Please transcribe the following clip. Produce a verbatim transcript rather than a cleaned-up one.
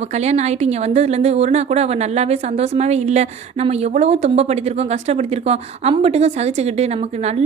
கல்யாணம் ஆகிட்டு இங்கே வந்ததுலேருந்து ஒரு நாள் கூட அவள் நல்லாவே சந்தோஷமாவே இல்லை. நம்ம எவ்வளவோ துன்பப்படுத்திருக்கோம், கஷ்டப்படுத்திருக்கோம், அம்புட்டுக்கும் சகிச்சுக்கிட்டு நமக்கு நல்ல.